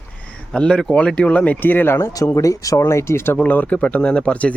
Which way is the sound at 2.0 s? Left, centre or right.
Left.